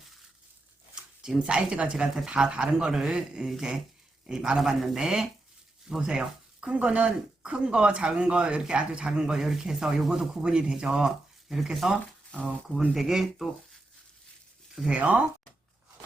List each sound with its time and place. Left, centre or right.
1.2 s speech: centre
11.6 s speech: centre
13.0 s speech: centre
14.8 s speech: right